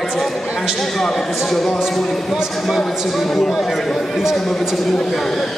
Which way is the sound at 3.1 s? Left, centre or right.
Centre.